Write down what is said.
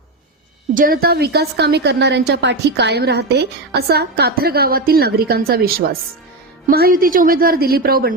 जनता विकास कामे करणाऱ्यांच्या पाठी कायम राहते, असा काथर गावातील नागरिकांचा विश्वास. महायुतीचे उमेदवार दिलीपराव.